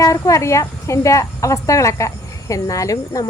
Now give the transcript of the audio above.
എല്ലാവർക്കും അറിയാം എന്റെ അവസ്ഥകളൊക്കെ. എന്നാലും.